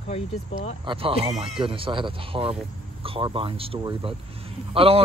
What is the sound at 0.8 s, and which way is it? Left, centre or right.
Speech, centre.